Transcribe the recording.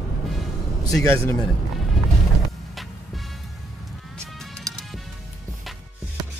See you guys in a minute.